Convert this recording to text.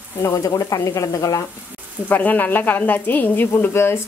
இன்னும் கொஞ்சம் கூட தண்ணி கலந்துக்கலாம். இப்போ பாருங்கள், நல்லா கலந்தாச்சு. இஞ்சி பூண்டு பேஸ்ட்.